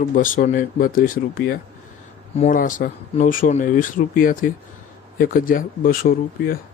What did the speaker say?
232 રૂપિયા. મોડાસા 920 રૂપિયાથી 1200 રૂપિયા.